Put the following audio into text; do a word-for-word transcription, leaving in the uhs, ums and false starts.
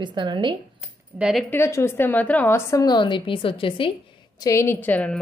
చూపిస్తానండి. డైరెక్ట్గా చూస్తే మాత్రం ఆసమ్గా ఉంది పీస్ వచ్చేసి. చైన్ ఇచ్చారనమాట.